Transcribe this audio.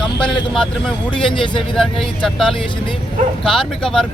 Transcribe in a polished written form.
కంపెనీలకు మాత్రమే ఊడిగం చేసే విధంగా ఈ చట్టాలు చేసింది. కార్మిక వర్గ.